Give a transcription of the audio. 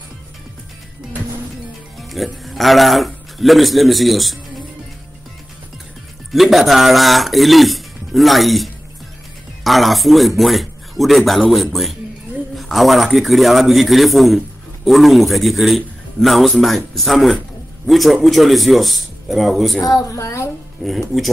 Ara, let me see yours. Nígbà tá a ra eléyìí ńlá yìí, a rà fún ẹ̀gbọ́n ẹ̀, ó dẹ̀ gbà lọ́wọ́ ẹ̀gbọ́n ẹ̀. Àwa ra kékeré, àwa gbé kékeré fóun, ó lóun ò fẹ́ kékeré. Now what's mine? Samuel, which one is yours? Ẹ máa wò ó sí. Oh, mine. Which.